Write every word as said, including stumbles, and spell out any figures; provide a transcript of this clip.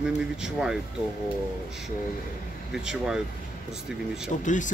Вони не відчувають того, що відчувають прості вінничани. Тобто їх.